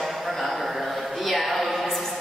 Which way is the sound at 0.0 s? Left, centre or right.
Centre.